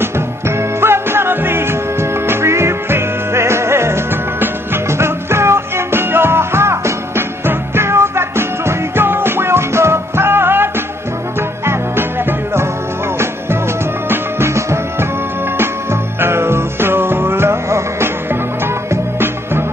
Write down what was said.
But none of these replaces the girl in your heart, the girl that tore your world apart and left you alone. Oh, so long.